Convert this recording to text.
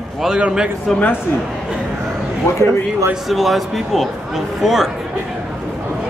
Why they gotta make it so messy? Why can't we eat like civilized people with a fork?